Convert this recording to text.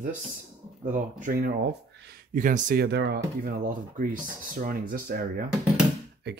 This little drainer off, you can see there are even a lot of grease surrounding this area.